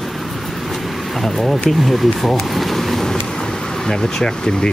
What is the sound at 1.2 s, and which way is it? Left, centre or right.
Speech, centre.